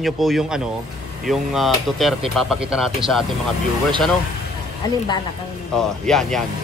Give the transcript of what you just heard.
Nyo po yung ano, yung Duterte, papakita natin sa ating mga viewers, ano? Alin ba naka? Oh, yan, yan.